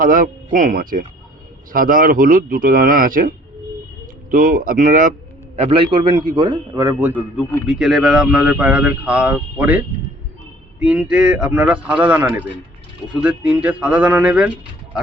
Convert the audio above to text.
সাদা কম আছে, সাদা আর হলুদ দুটো দানা আছে। তো আপনারা অ্যাপ্লাই করবেন কি করে? এবারে বলছি, দুপুর বিকেলে বেলা আপনাদের পায়রাদের খাওয়ার পরে তিনটে আপনারা সাদা দানা নেবেন, ওষুধের তিনটে সাদা দানা নেবেন। আর